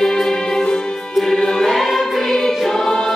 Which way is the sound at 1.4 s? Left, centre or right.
Centre.